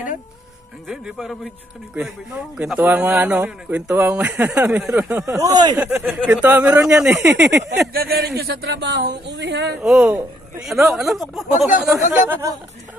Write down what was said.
Hindi para video. Kwentuhan mga ano, kwentuhan mga meron. Uy! Kwentuhan meron yan eh. Pag gagaling nyo sa trabaho, uwi ha. Oh, ano? Wag yan.